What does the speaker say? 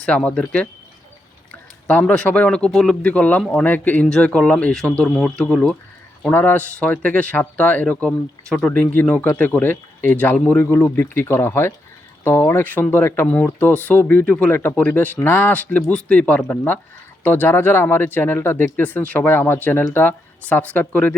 আমাদেরকে। তা আমরা সবাই অনেক উপলব্ধি করলাম, অনেক এনজয় করলাম এই সুন্দর মুহূর্তগুলো। ওনারা 6 থেকে 7টা এরকম ছোট ডিঙ্গি নৌকাতে করে এই ঝালমুড়িগুলো বিক্রি করা হয়। তো অনেক সুন্দর একটা মুহূর্ত, সো বিউটিফুল একটা পরিবেশ, না আসলে বুঝতেই পারবেন না। তো যারা যারা আমার এই চ্যানেলটা দেখতেছেন সবাই আমার চ্যানেলটা সাবস্ক্রাইব করে।